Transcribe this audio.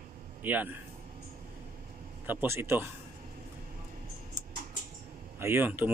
Yan. Tapos ito. Ayun,